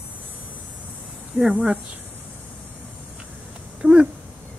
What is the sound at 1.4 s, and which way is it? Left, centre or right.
Speech, centre.